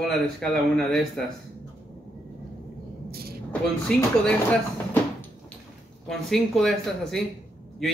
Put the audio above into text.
Dólares cada una de estas. Con 5 de estas así, yo